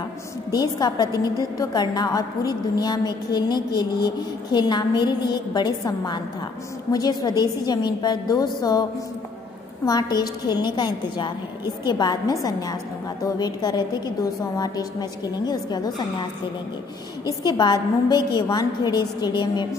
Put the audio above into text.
देश का प्रतिनिधित्व करना और पूरी दुनिया में खेलने के लिए खेलना मेरे लिए एक बड़े सम्मान था। मुझे स्वदेशी ज़मीन पर 200वां टेस्ट खेलने का इंतजार है। इसके बाद मैं संन्यास लूँगा। तो वेट कर रहे थे कि 200वां टेस्ट मैच खेलेंगे, उसके बाद वो संन्यास ले लेंगे। इसके बाद मुंबई के वानखेड़े स्टेडियम में।